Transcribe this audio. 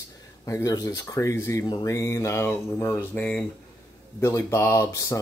Like there's this crazy Marine, I don't remember his name, Billy Bob.